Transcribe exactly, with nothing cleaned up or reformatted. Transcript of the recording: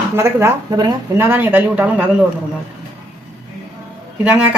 மிதக்குதா? இந்த பாருங்க, என்னதான் நீங்கள் தள்ளி விட்டாலும் மிதந்து வந்துடும் மேலே. இதாங்க.